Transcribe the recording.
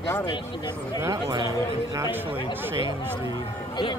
Got it. So that way you can actually change the